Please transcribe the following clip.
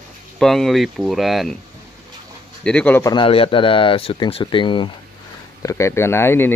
Penglipuran. Jadi kalau pernah lihat ada syuting-syuting terkait dengan ini